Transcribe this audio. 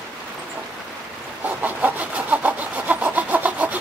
(no speech)